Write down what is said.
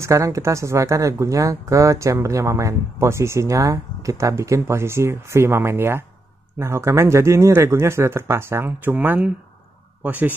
Sekarang kita sesuaikan regulnya ke chambernya Mamen. Posisinya kita bikin posisi V Mamen ya. Nah oke men, jadi ini regulnya sudah terpasang, cuman posisi